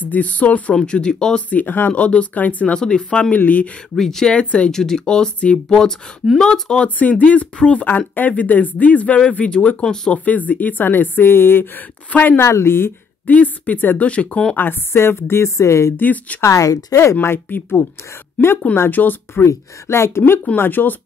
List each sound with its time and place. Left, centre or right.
0.0 s speech: left
3.9 s speech: centre; by 12.4 s left
12.4 s speech: left
13.3 s speech: left
14.6 s speech: left
16.0 s speech: left
16.4 s speech: left
18.8 s speech: left
19.4 s speech: left